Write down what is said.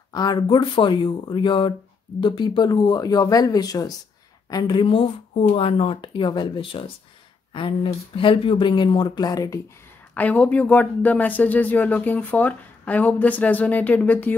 are good for you, the people who are your well-wishers, and remove who are not your well-wishers, and help you bring in more clarity. I hope you got the messages you're looking for. I hope this resonated with you.